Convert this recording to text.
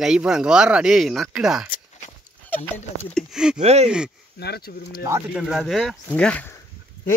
கை போற அங்கே வாடுறா டேய் நக்குடா. ஏய் நரைச்சு விரும்பலையா? நாட்டு தன்றாது. இங்க.